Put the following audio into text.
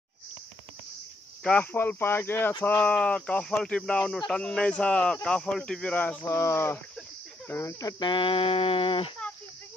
काफल पाकेको छ, काफल टिप्न आउनु टन्नै छ, काफल टिपिरहेछ।